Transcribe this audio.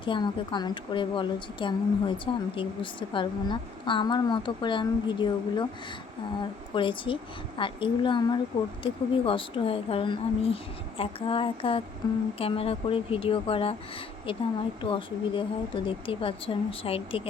আমাকে কমেন্ট করে বলো যে কেমন হয়েছে, আমি ঠিক বুঝতে পারবো না। তো আমার মতো করে আমি ভিডিওগুলো করেছি। আর এগুলো আমার করতে খুবই কষ্ট হয়, কারণ আমি একা একা ক্যামেরা করে ভিডিও করা এটা আমার একটু অসুবিধে হয়। তো দেখতেই পাচ্ছ আমি সাইড থেকে।